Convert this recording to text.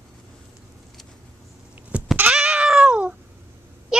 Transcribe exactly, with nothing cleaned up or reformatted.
Ow!